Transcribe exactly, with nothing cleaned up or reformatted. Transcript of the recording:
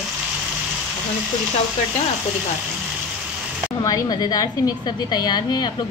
अब हम इसको डिश आउट करते हैं और आपको दिखाते हैं। हमारी मज़ेदार सी मिक्स सब्ज़ी तैयार है। आप लोग।